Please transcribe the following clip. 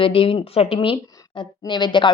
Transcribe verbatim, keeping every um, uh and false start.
देवीसाठी मी नैवेद्य काढू.